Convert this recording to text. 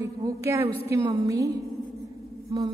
वो क्या है, उसकी मम्मी।